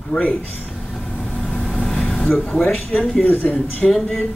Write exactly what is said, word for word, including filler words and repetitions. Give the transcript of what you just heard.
Grace. The question is intended.